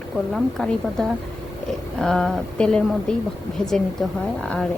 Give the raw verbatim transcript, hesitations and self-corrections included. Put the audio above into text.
করলাম। কারি পাতা তেলের মধ্যেই ভেজে নিতে হয় আর।